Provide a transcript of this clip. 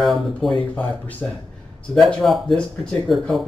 the 0.85%. So that dropped this particular company.